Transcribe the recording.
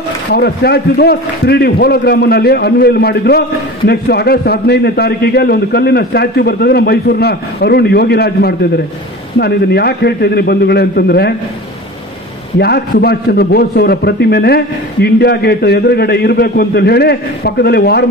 ಅವರ ಸ್ಟ್ಯಾಚ್ಯೂದು 3D ಹೋಲೋಗ್ರಾಮನಲ್ಲಿ ಅನ್ವೇಲ್ ಮಾಡಿದ್ರು. Next August 15ನೇ ತಾರೀಕಿಗೆ ಅಲ್ಲಿ ಒಂದು ಕಲ್ಲಿನ ಸ್ಟ್ಯಾಚ್ಯೂ ಬರ್ತದೆ, ನಮ್ಮ ಮೈಸೂರಿನ ಅರುಣ್ ಯೋಗಿರಾಜ್ ಮಾಡ್ತಿದ್ದಾರೆ. ನಾನು ಇದನ್ನು ಯಾಕೆ ಹೇಳ್ತಾ ಇದ್ದೀನಿ ಬಂಧುಗಳೇ ಅಂತಂದ್ರೆ, ಯಾಕೆ ಸುಭಾಷ್ ಚಂದ್ರ ಬೋಸ್ ಅವರ ಪ್ರತಿಮೆನೆ ಇಂಡಿಯಾ ಗೇಟ್ ಎದುರುಗಡೆ ಇರಬೇಕು ಅಂತ ಹೇಳಿ ಪಕ್ಕದಲ್ಲಿ ವಾರ್.